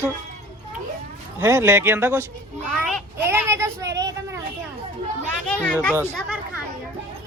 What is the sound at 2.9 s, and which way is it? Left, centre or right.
Child singing, centre.